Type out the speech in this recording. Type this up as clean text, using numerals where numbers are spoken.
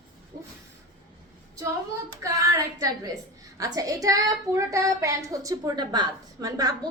উফ, চমৎকার একটা ড্রেস। আচ্ছা, এটা পুরোটা প্যান্ট হচ্ছে পুরোটা বাদ, মানে বাদ।